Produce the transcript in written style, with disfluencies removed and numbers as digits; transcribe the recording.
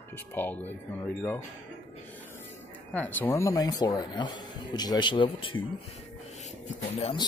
Just pause it if you want to read it all. Alright, so we're on the main floor right now, which is actually level 2. Going down the